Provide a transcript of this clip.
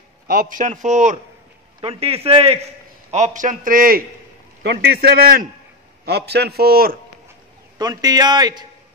Option 4. 26, option 3. 27, option 4. 28.